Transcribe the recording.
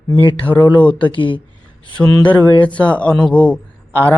मी ठरवलं होतं की सुंदर वेळेचा अनुभव. आराम.